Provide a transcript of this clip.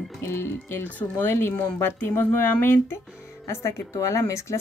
El zumo de limón. Batimos nuevamente hasta que toda la mezcla